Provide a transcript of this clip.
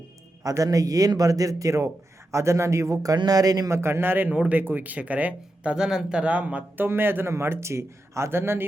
ಅದನ್ನು ಏನು ಬರೆದಿರ್ತೀರೋ ಅದನ್ನು ನೀವು ಕಣ್ಣಾರೆ, ನಿಮ್ಮ ಕಣ್ಣಾರೆ ನೋಡಬೇಕು ವೀಕ್ಷಕರೇ. ತದನಂತರ ಮತ್ತೊಮ್ಮೆ ಅದನ್ನು ಮಡಚಿ ಅದನ್ನು ನೀವು.